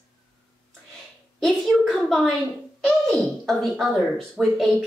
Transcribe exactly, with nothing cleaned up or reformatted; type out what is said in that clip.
If you combine any of the others with A